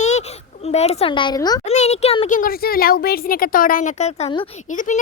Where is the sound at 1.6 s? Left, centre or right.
Left.